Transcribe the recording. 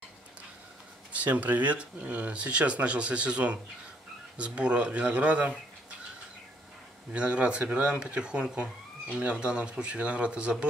Всем привет! Сейчас начался сезон сбора винограда. Виноград собираем потихоньку. У меня в данном случае виноград Изабелла.